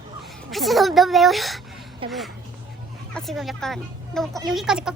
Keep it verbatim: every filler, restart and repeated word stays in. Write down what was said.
아, 진짜 너무, 너무 매워요. 배불러. 아, 지금 약간 너무 꽉- 여기까지 꽉.